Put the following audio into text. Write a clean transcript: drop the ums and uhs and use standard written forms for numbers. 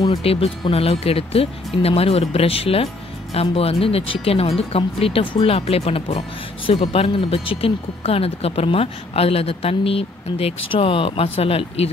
3 table spoon அளவுக்கு எடுத்து இந்த மாதிரி ஒரு ப்ரஷ்ஷில் நம்ம வந்து இந்த சிக்கனை வந்து கம்ப்ளீட்டாக ஃபுல்லாக அப்ளை பண்ண போகிறோம். ஸோ இப்போ பாருங்கள், நம்ம சிக்கன் குக் ஆனதுக்கப்புறமா அதில் அந்த தண்ணி, அந்த எக்ஸ்ட்ரா மசாலா.